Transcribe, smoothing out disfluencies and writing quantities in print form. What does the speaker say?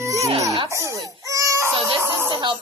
Yeah, absolutely. So this is to help.